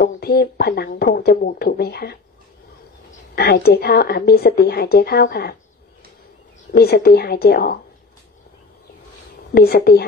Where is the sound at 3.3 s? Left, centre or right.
Left.